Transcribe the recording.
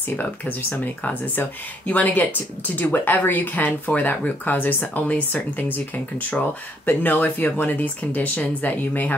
SIBO because there's so many causes. So you want to get to do whatever you can for that root cause. There's only certain things you can control, but know if you have one of these conditions that you may have